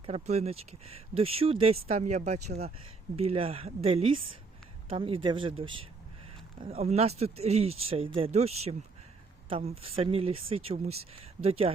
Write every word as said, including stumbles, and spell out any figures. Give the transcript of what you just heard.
Краплиночки дощу. Десь там я бачила біля де ліс, там іде вже дощ. А в нас тут рідше йде дощ, чим там в самі ліси чомусь дотягує.